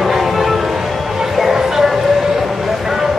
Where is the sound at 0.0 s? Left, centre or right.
Centre.